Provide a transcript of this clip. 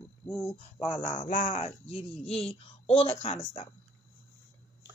woo, la, la, la, yee, yee, yee, all that kind of stuff.